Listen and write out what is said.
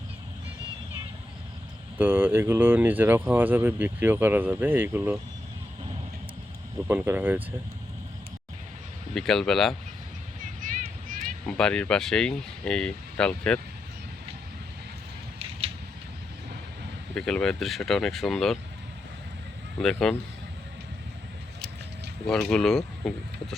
তো এগুলো নিজেরাও খাওয়া যাবে, বিক্রিও করা যাবে। এইগুলো রোপণ করা হয়েছে। বিকালবেলা বাড়ির পাশেই এই ডাল ক্ষেত। বিকেলবেলার দৃশ্যটা অনেক সুন্দর। দেখুন ঘরগুলো কত।